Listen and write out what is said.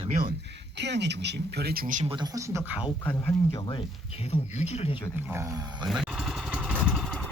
태양의 중심, 별의 중심보다 훨씬 더 가혹한 환경을 계속 유지를 해줘야 됩니다. 얼마?